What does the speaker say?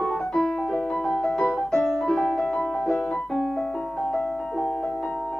(no speech)